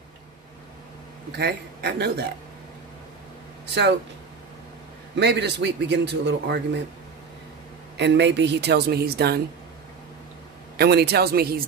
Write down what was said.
Okay? I know that. So, maybe this week we get into a little argument. And maybe he tells me he's done. And when he tells me he's